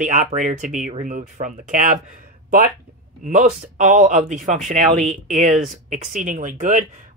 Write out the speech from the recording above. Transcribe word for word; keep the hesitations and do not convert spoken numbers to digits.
The operator to be removed from the cab. But most all of the functionality is exceedingly good.